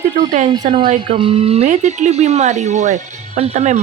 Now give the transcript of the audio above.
તેટલું ટેન્શન હોય, ગમે તેટલી બીમારી હોય, પણ તમે.